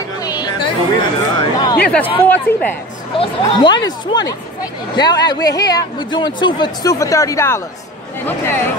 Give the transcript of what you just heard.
Yes, that's 4 tea bags. One is 20. Now we're here, we're doing two for $30. Okay.